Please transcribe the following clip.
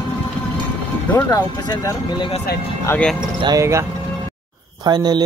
ढूंढ रहा हूँ पैसेंजर, मिलेगा शायद आगे जाएगा। फाइनली।